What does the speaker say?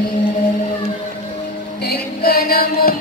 தெக்கணமும்.